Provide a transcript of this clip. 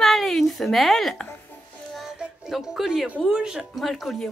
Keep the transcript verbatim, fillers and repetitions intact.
Mâle et une femelle. Donc collier rouge, mâle collier.